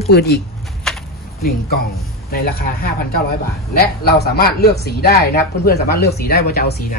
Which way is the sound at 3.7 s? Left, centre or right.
Left.